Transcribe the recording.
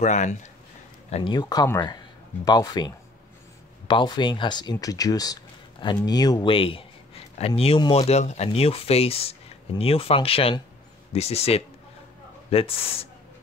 Brand, a newcomer, Baofeng. Baofeng has introduced a new way, a new model, a new face, a new function. This is it. Let's